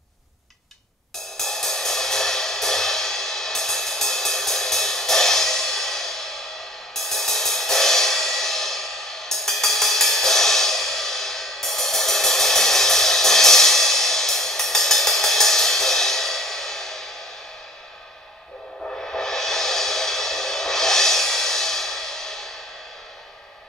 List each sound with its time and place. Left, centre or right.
1.1 s music: centre
18.9 s music: centre